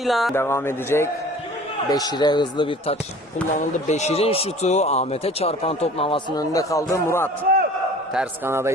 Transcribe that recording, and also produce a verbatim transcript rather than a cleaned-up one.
Devam edecek. Beşir'e hızlı bir taç kullanıldı. Beşir'in şutu Ahmet'e çarpan top Navas'ın önünde kaldı. Murat ters kanada.